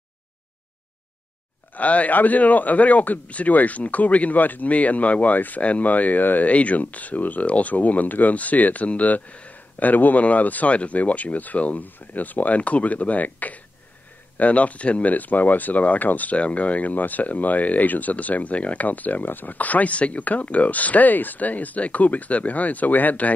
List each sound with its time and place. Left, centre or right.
1.8 s speech: left